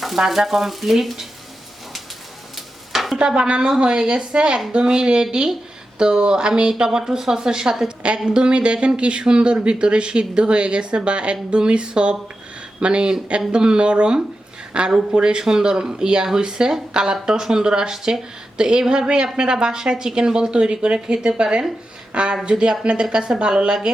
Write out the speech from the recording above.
ভাজা কমপ্লিট, বানানো হয়ে গেছে, একদমই রেডি। তো আমি টমেটো সসের সাথে একদমই দেখেন কি সুন্দর ভিতরে সিদ্ধ হয়ে গেছে, বা একদমই সফট, মানে একদম নরম, আর উপরে সুন্দর ইয়া হয়েছে, কালারটাও সুন্দর আসছে। তো এইভাবেই আপনারা বাসায় চিকেন বল তৈরি করে খেতে পারেন। আর যদি আপনাদের কাছে ভালো লাগে।